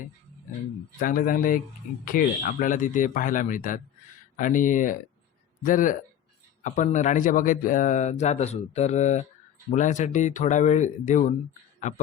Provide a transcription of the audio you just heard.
चांगले चांगले खेळ आपल्याला तिथे पाहायला मिळतात. आणि जर आपण राणीच्या बागेत जात असू तर मुलांसाठी थोडा वेळ देऊन आपण.